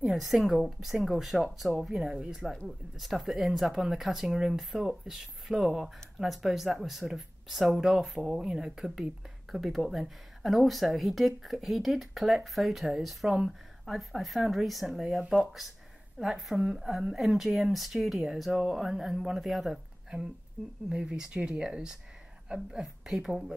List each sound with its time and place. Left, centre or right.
0.0 s speech: centre
20.9 s speech: centre